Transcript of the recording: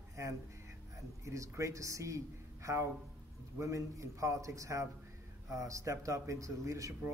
And it is great to see how women in politics have stepped up into the leadership role.